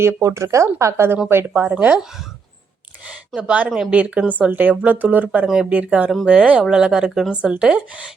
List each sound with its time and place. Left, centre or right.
0.0 s speech: right
1.7 s speech: centre
3.1 s a sound: centre
3.7 s speech: centre